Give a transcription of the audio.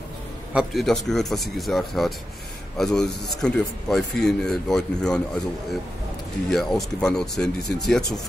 Habt ihr das gehört, was sie gesagt hat? Also das könnt ihr bei vielen Leuten hören, also die hier ausgewandert sind, die sind sehr zufrieden.